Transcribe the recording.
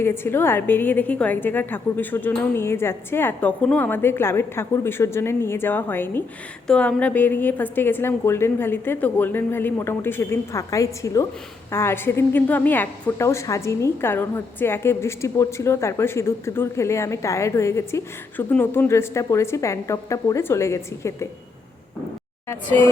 গেছিলো। আর বেরিয়ে দেখি কয়েক জায়গায় ঠাকুর বিসর্জনেও নিয়ে যাচ্ছে, আর তখনও আমাদের ক্লাবের ঠাকুর বিসর্জনে নিয়ে যাওয়া হয়নি। তো আমরা বেরিয়ে ফার্স্টে গেছিলাম গোল্ডেন ভ্যালিতে। তো গোল্ডেন ভ্যালি মোটামুটি সেদিন ফাঁকাই ছিল। আর সেদিন কিন্তু আমি এক ফোঁটাও সাজিনি, কারণ হচ্ছে একে বৃষ্টি পড়ছিল, তারপরে সিঁদুর টিঁদুর খেলে আমি টায়ার্ড হয়ে গেছি। শুধু নতুন ড্রেসটা পরেছি, প্যান্ট টপটা পরে চলে গেছি খেতে। আছে।